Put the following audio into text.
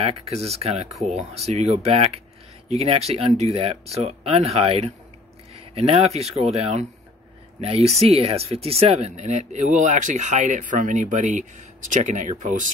Because it's kind of cool. So if you go back, you can actually undo that. So unhide. And now if you scroll down, now you see it has 57, and it will actually hide it from anybody that's checking out your posts.